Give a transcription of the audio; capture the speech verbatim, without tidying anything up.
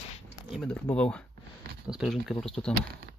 I będę próbował tę sprężynkę po prostu tam.